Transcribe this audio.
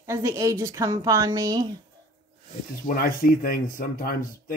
As the ages come upon me. It's just when I see things, sometimes.